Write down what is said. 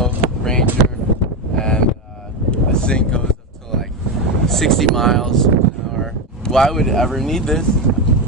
Ranger, and this thing goes up to like 60 miles an hour. Why would I ever need this?